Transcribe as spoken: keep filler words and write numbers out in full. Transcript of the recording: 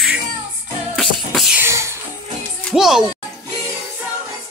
Whoa!